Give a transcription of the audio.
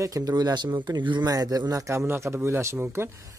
Kimdir o'ylashi mumkin, yurmaydi, unaqa bunaqa deb o'ylashi mumkin.